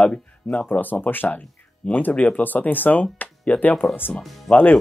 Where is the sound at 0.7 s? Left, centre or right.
Left.